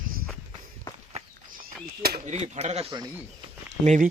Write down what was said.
এটা কি ভাটার কাজ করে নাকি? মেবি।